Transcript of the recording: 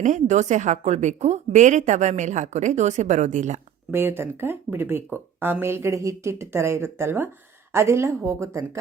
ದೋಸೆ ಹಾಕ್ಕೊಳ್ಬೇಕು. ಬೇರೆ ತವೆ ಮೇಲೆ ಹಾಕಿದ್ರೆ ದೋಸೆ ಬರೋದಿಲ್ಲ. ಬೇಯೋ ತನಕ ಬಿಡಬೇಕು. ಆ ಮೇಲ್ಗಡೆ ಹಿಟ್ಟಿಟ್ಟು ಥರ ಇರುತ್ತಲ್ವ, ಅದೆಲ್ಲ ಹೋಗೋ ತನಕ.